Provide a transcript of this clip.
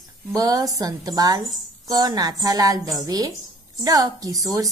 બ સંતબાલ, ક નાથાલાલ દવે, ડ કિશોર.